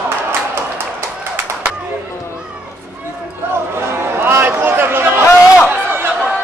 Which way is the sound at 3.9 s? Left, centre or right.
Right.